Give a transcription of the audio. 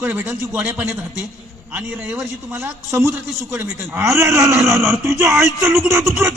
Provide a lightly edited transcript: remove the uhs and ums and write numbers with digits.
भेटेल, जी गोड्या पाण्यात राहते, आणि रविवारची तुम्हाला समुद्रातली सुकड भेटेल. अरे अरे अरे अरे अरे, तुझ्या आईचं लुगडं तुटलं.